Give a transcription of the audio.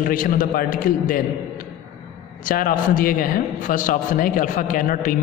Acceleration of the particle then. चार option दिए गए हैं। फर्स्ट ऑप्शन है कि alpha can not.